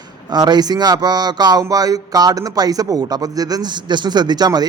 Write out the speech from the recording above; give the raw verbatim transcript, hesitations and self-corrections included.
Racing അപ്പോൾ ഒക്കെ ആകുമ്പോൾ ആ കാർഡിൽ നിന്ന് പൈസ പോകും കേട്ടോ. അപ്പോൾ ഇത് ജസ്റ്റ് ശ്രദ്ധിച്ചാൽ മതി.